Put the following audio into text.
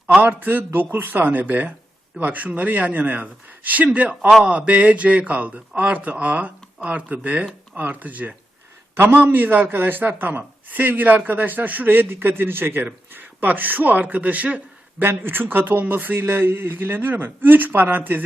Artı 9 tane B. Bak şunları yan yana yazdım. Şimdi A, B, C kaldı. Artı A, artı B, artı C. Tamam mıyız arkadaşlar? Tamam. Sevgili arkadaşlar, şuraya dikkatini çekerim. Bak şu arkadaşı ben 3'ün katı olmasıyla ilgileniyorum. 3 parantezi.